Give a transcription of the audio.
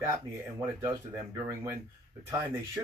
Apnea and what it does to them during when the time they should.